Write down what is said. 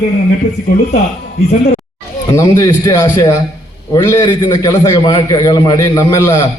ನೆನಪಿಸಿಕೊಳ್ಳುತ್ತಾ ಈ ಸಂದರ್ಭ ನಮ್ಮದು ಇಷ್ಟೇ ಆಶಯ, ಒಳ್ಳೆಯ ರೀತಿಯಿಂದ ಕೆಲಸಗಳು ಮಾಡಿ ನಮ್ಮೆಲ್ಲ.